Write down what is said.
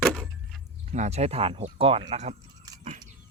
ใช้ถ่าน 6 ก้อนนะครับ